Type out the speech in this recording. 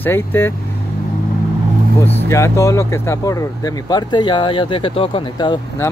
Aceite. Pues ya todo lo que está por de mi parte, ya dejé todo conectado. Nada.